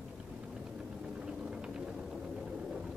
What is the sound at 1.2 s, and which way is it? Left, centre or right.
Vehicle, centre.